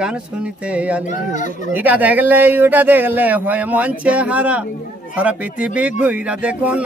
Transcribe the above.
গান শুনিতে আলি। এটা দেখলে ওটা দেখলে হয় মন চেহারা, সারা পৃথিবী ঘুইরা দেখুন।